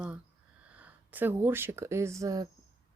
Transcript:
Це горщик із